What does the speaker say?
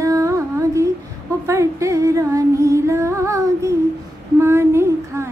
लागे, ओ पटरानी लागे, माने।